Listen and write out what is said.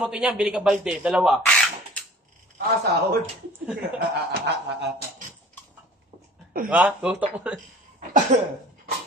Niyan, bili ka balde, dalawa. Ah, sahod. Ha? Tutok mo.